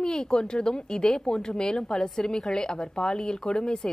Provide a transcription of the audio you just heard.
சிறுமியை கொன்றதும் இதே போன்று மேலும் பல சிறுமிகளை அவர் பாலியல் கொடுமை.